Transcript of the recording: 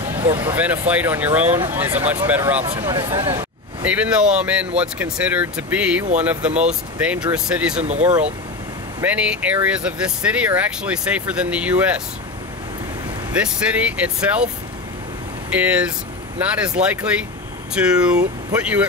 Or prevent a fight on your own is a much better option. Even though I'm in what's considered to be one of the most dangerous cities in the world, many areas of this city are actually safer than the US. This city itself is not as likely to put you at